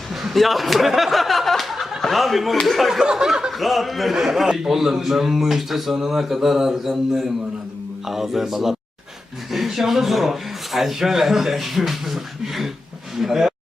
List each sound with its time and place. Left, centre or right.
0.1 s a man's voice: centre
0.9 s a sound: centre
2.0 s speech: centre
2.9 s a man's voice: centre
3.5 s a man's voice: centre